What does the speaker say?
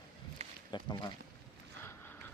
Як на мене.